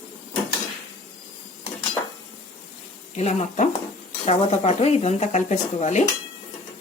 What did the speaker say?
ఇలా మొత్తం రవ్వతో పాటు ఇదంతా కలిపేసుకోవాలి.